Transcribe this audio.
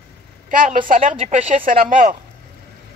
Car le salaire du péché, c'est la mort.